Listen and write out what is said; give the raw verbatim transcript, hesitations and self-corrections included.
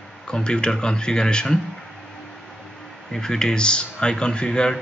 Computer configuration. If it is high configured,